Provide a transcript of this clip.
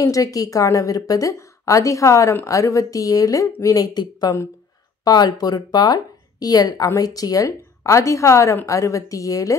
இன்றைக்கு காணவிருப்பது அதிகாரம் 67 வினைத்திட்பம். பால் பொருட்பால், இயல் அமைச்சியல், அதிகாரம் 67.